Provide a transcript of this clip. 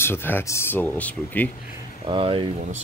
So that's a little spooky. I want to